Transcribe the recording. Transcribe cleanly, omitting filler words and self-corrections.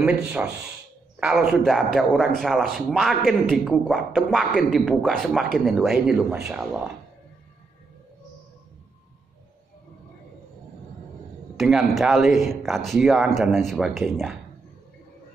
Medsos. Kalau sudah ada orang salah, semakin dikukuh, semakin dibuka, semakin ini loh, Masya Allah. Dengan dalih, kajian, dan lain sebagainya.